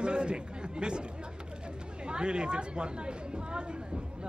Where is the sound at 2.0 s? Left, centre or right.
Right.